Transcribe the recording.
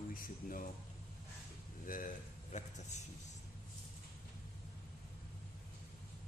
We should know the rectus sheath.